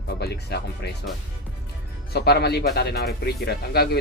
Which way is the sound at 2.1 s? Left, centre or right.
Left.